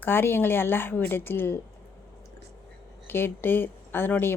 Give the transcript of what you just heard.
காரியங்களை அல்லாஹ்விடத்தில் கேட்டு அதனுடைய.